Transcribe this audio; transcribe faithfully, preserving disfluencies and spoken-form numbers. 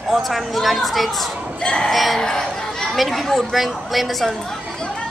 All time in the United States, and many people would blame, blame this on.